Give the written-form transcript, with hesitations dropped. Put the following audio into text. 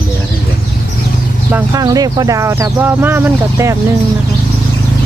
บางครั้งเลขพ่อดาวถ้าบ่มามันก็แต้มหนึ่งนะคะ